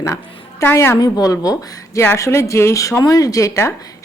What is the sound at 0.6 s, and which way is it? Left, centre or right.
Speech, left.